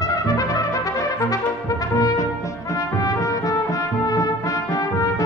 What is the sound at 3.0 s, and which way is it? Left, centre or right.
Brass instrument, left.